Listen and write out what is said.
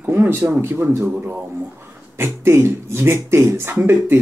공무원 시험은 기본적으로 뭐 100대 1, 200대 1, 300대 1.